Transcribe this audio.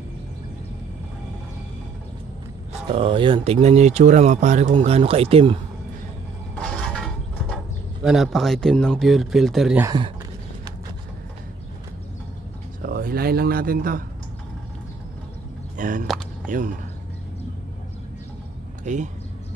So yun, tignan nyo yung itsura mga pare kung gaano kaitim. Diba, napakaitim ng fuel filter niya. So hilahin lang natin to. Yan, yun. Okay.